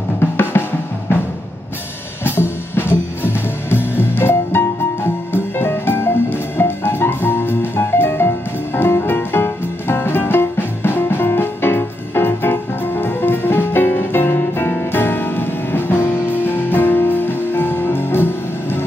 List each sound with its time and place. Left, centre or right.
0.2 s drum: left
2.2 s music: left